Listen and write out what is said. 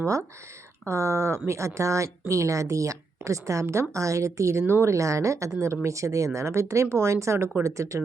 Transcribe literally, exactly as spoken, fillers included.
മിഅതാൻ മീലാദിയ, ക്രിസ്താബ്ദം ആയിരത്തി ഇരുന്നൂറിലാണ് അത് നിർമ്മിച്ചത് എന്നാണ്. അപ്പോൾ ഇത്രയും പോയിന്റ്സ് അവിടെ കൊടുത്തിട്ടുണ്ട്.